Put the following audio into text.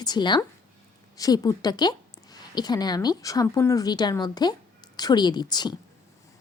ছিলাম সেই পুরটাকে এখানে আমি সম্পূর্ণ রুটিটার মধ্যে ছড়িয়ে দিচ্ছি।